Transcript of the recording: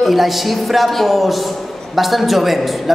I la xifra, doncs, bastant jovens. La